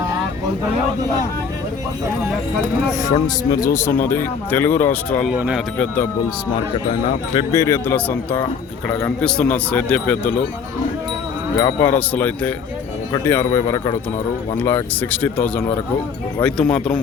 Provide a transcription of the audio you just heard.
Friends, మీరు చూస్తున్నది తెలుగు రాష్ట్రాల్లోనే అతిపెద్ద బుల్స్ మార్కెట్ అయిన పెబ్బేరు ఎద్దుల సంత. ఇక్కడ కనిపిస్తున్న సేద్య పెద్దలు వ్యాపారస్తులు అయితే 1.60 వరకు అడుగుతున్నారు, 1,60,000 వరకు. రైతు మాత్రం.